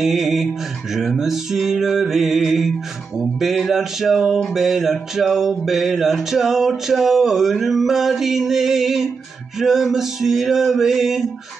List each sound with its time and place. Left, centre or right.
0.0 s speech: centre